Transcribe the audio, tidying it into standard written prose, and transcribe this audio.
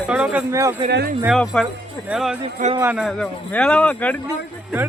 થોડોક જ મેળો ફર્યા છે. મેળો હજી ફરવાનો છે. મેળામાં ગળદી.